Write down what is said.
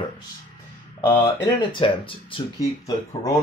In an attempt to keep the